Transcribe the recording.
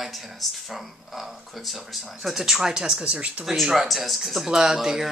Test from Quicksilver Scientific. So it's a tri-test because there's three. The tri-test because the blood, the urine.